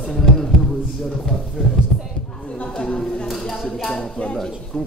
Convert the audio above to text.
Nemmeno il tempo di fare Se riusciamo a parlarci.